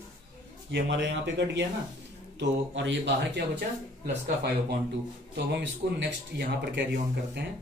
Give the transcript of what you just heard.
ये हमारे यहाँ पे कट गया ना, तो और ये बाहर क्या बचा, प्लस का 5/2। तो अब हम इसको नेक्स्ट यहाँ पर कैरी ऑन करते हैं।